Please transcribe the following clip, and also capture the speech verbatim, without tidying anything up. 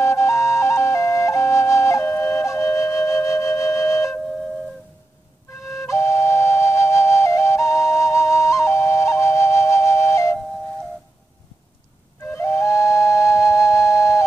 (no speech)